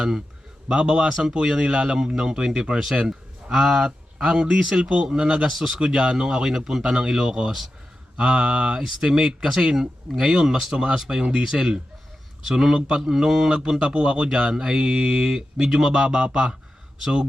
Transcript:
Babawasan po yan ni Lalamove ng 20%. At ang diesel po na nagastos ko dyan nung ako'y nagpunta ng Ilocos, estimate kasi ngayon mas tumaas pa yung diesel. So nung nagpunta po ako dyan ay medyo mababa pa. So